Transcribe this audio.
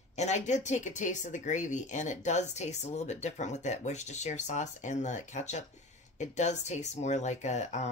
And I did take a taste of the gravy, and it does taste a little bit different with that Worcestershire sauce and the ketchup. It does taste more like a